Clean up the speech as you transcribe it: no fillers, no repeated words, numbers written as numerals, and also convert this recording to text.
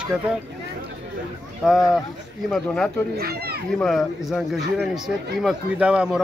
Има донатори, има заангажирани свет, има кои даваа морално.